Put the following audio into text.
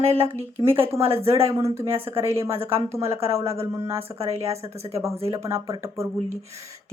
म्हणायला लागली की मी काय तुम्हाला जड आहे म्हणून तुम्ही असं करायले, माझं काम तुम्हाला करावं लागेल म्हणून असं करायले, असं तसं. त्या भाऊजाईला पण अप्पर टप्पर बोलली.